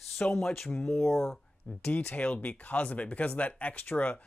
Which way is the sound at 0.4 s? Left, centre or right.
Centre.